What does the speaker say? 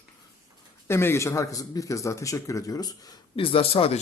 Emeği geçen herkese bir kez daha teşekkür ediyoruz. Bizler sadece